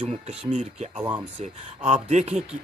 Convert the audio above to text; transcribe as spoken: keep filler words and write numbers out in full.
जम्मू कश्मीर के अवाम से। आप देखें कि।